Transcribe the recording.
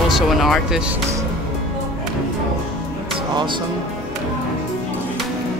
Also an artist. It's awesome.